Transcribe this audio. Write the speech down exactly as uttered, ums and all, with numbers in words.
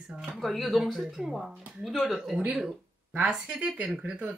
그러니까 이게 너무 슬픈 거야. 무뎌졌대. 우리는 나 세대 때는 그래도.